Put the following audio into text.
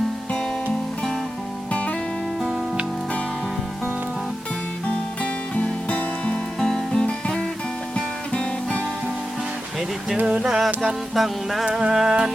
ไม่ได้เจอหน้ากันตั้งนาน